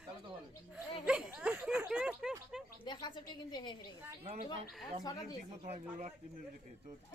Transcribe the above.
দেখা চোখে কিন্তু হেরে গেছে। না না, ঠিক মতো হয়নি, রাত 3 দেখে তো।